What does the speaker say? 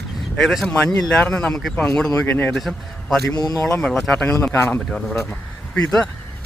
ഏകദേശം മഞ്ഞില്ലായിരുന്നു നമുക്കിപ്പോൾ അങ്ങോട്ട് നോക്കിക്കഴിഞ്ഞാൽ ഏകദേശം 13ഓളം വെള്ളച്ചാട്ടങ്ങൾ നമുക്ക് കാണാൻ പറ്റുമായിരുന്നു ഇവിടെ നിന്ന്. അപ്പോൾ ഇത്